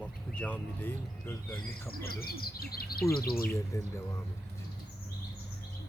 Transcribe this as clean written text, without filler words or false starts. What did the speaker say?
Baktı camideyim, gözlerini kapadı. Uyuduğu yerden devam etti.